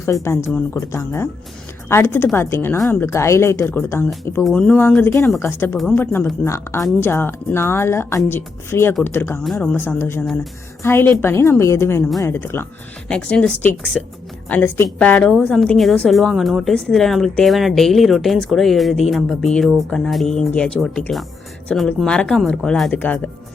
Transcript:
Benz ஒன்று கொடுத்தாங்க. அடுத்தது பார்த்திங்கன்னா நம்மளுக்கு ஹைலைட்டர் கொடுத்தாங்க. இப்போ ஒன்று வாங்குறதுக்கே நம்ம கஷ்டப்படுவோம். பட் நம்மளுக்கு 5 4 5 ஃப்ரீயாக கொடுத்துருக்காங்கன்னா ரொம்ப சந்தோஷம் தானே. ஹைலைட் பண்ணி நம்ம எது வேணுமோ எடுத்துக்கலாம். நெக்ஸ்ட் இந்த ஸ்டிக்ஸ், அந்த ஸ்டிக் பேடோ சம்திங் ஏதோ சொல்லுவாங்க நோட்டீஸ். இதில் நம்மளுக்கு தேவையான டெய்லி ரொட்டீன்ஸ் கூட எழுதி நம்ம பீரோ, கண்ணாடி எங்கேயாச்சும் ஒட்டிக்கலாம். ஸோ நம்மளுக்கு மறக்காமல் இருக்கும்ல, அதுக்காக.